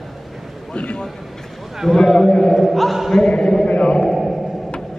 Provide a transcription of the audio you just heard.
Chúng ta.